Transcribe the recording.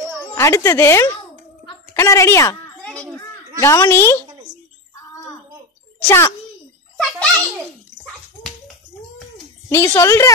அடுத்தது கண்ணா ரெடியா? கவனி. சா. நீங்க சொல்ற.